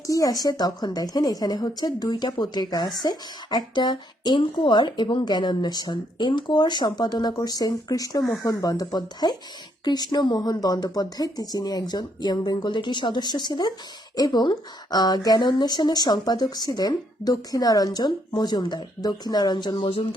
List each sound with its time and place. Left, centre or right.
0.1 s a woman's voice: left
14.4 s a woman's voice: left
19.0 s a woman's voice: left